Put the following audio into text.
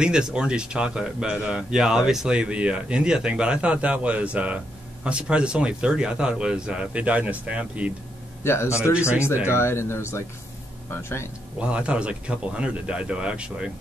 Think this orange chocolate, but yeah, obviously the India thing. But I thought that was, I'm surprised it's only 30. I thought it was they died in a stampede. Yeah, it was 36 that died, and there was like on a train. Wow, I thought it was like a couple hundred that died though, actually.